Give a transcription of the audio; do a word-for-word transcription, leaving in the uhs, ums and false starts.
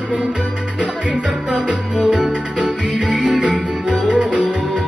Itaktak mo, ililig mo.